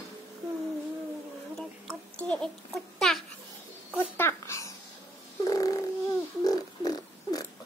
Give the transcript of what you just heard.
Kuta. Kuta.